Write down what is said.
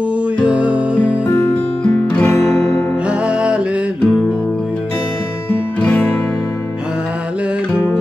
Hallelujah. Hallelujah.